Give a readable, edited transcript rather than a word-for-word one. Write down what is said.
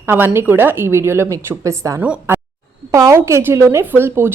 అవన్నీ కూడా ఈ వీడియోలో మీకు చూపిస్తాను. పావు కేజీలోనే ఫుల్ పూజ.